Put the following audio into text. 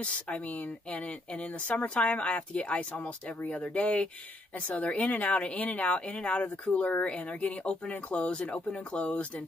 I mean, and in the summertime, I have to get ice almost every other day. And so they're in and out and in and out, in and out of the cooler, and they're getting open and closed and open and closed. And